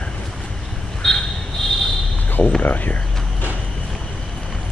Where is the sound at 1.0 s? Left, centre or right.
Centre.